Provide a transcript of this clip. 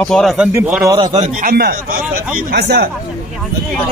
خطوة ورا يا فندم، خطوة ورا يا فندم. محمد حسن.